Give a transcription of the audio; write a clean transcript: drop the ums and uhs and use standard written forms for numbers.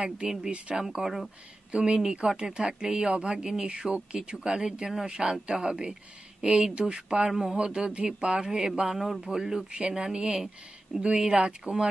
একদিন বিশ্রাম করো। তুমি নিকটে থাকলে এই অভাগিনীর শোক কিছুকালের জন্য শান্ত হবে। এই দুষ্পার মহোদধি পার হয়ে বানর ভল্লুক সেনা নিয়ে দুই রাজকুমার।